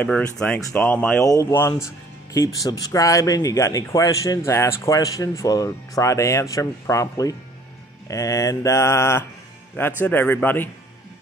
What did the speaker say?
Thanks to all my old ones. Keep subscribing. You got any questions, ask questions. We'll try to answer them promptly. And that's it, everybody.